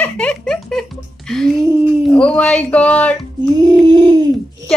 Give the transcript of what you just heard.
Oh my God.